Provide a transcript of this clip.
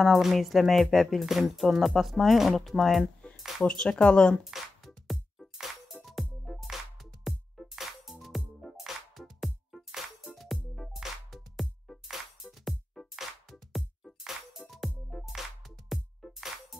Kanalımı izlemeyi ve bildirim butonuna basmayı unutmayın. Hoşça kalın.